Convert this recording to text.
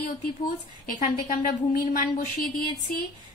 অতিভুজ। এখান থেকে আমরা ভূমির মান বসিয়ে দিয়েছি।